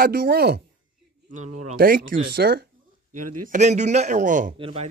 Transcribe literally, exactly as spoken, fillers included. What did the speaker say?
I do wrong? No, no wrong. Thank you, Okay. sir. You know this? I didn't do nothing wrong. You wanna buy?